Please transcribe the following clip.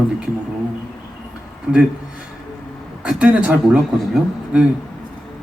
느낌으로. 근데 그때는 잘 몰랐거든요. 근데.